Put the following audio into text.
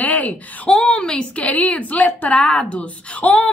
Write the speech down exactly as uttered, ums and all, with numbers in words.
Homens, queridos, letrados, homens.